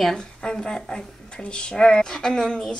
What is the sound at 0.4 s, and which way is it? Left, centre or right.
A woman's voice, centre.